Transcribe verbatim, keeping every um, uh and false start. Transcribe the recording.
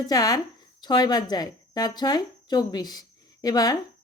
চার, ছয় বাদ যায়, চার ছয় চব্বিশ। এবার।